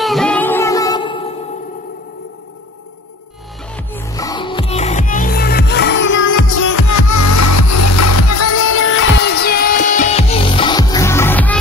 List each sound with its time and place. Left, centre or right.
0.0 s music: centre
3.7 s music: centre; by 6.3 s left
6.3 s music: left; by 11.5 s centre